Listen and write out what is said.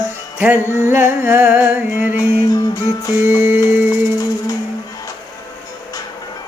Teller incitir.